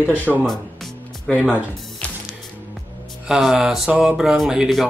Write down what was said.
Greatest Showman, Reimagine. Sobrang mahilig ako.